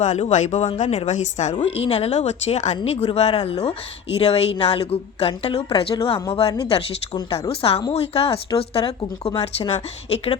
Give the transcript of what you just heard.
వైభవంగా నిర్వహిస్తారు. ఈ నెలలో వచ్చే అన్ని గురువారాల్లో 24 గంటలు ప్రజలు అమ్మవారిని దర్శించుకుంటారు. సామూహిక అష్టోత్తర కుంకుమార్చన ఇక్కడ.